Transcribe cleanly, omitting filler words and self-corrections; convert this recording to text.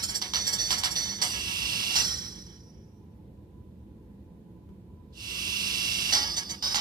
(no speech)